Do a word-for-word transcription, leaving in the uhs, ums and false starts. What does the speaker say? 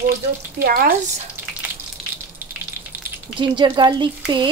वो जो प्याज, ginger garlic paste.